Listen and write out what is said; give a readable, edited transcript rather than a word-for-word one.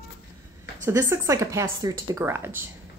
So this looks like a pass-through to the garage.